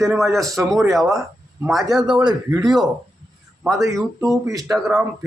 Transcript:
त्याने माझ्या समोर यावा. माझ्याजवळ व्हिडिओ, माझं यूट्यूब, इंस्टाग्राम.